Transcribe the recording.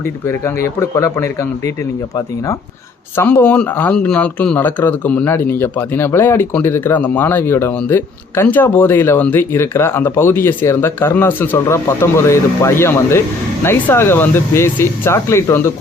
கூட்டிகிட்டு போயிருக்காங்க, எப்படி கொலை பண்ணியிருக்காங்க டீட்டெயில் நீங்கள் பார்த்தீங்கன்னா, சம்பவம் 4 நாட்கள் நடக்கிறதுக்கு முன்னாடி நீங்கள் பார்த்தீங்கன்னா விளையாடி கொண்டிருக்கிற அந்த மாணவியோட வந்து கஞ்சா போதையில் வந்து இருக்கிற அந்த பகுதியை சேர்ந்த கருணாஸ்ன்னு சொல்கிற 19 வயது பையன் வந்து நைஸாக வந்து பேசி சாக்லேட் வந்து